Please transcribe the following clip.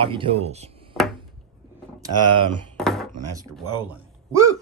Tools. And that's Wolan. Woo!